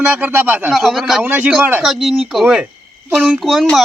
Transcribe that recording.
ના કરતા પાછા. છોકરાને આવું ના શીખવાડાય. કદી નહીં કહું. ઓય. પણ હું કોણ?